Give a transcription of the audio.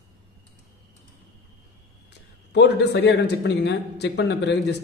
போட்டுட்டு சரியாக இருக்கான்னு செக் பண்ணிக்கோங்க. செக் பண்ண பிறகு ஜஸ்ட்